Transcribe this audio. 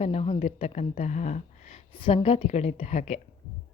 ಹೊಂದಿರತಕ್ಕಂತಹ ಸಂಗಾತಿಗಳಿದ್ದ ಹಾಗೆ.